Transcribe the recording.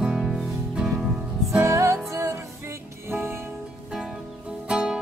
Tak terfikir.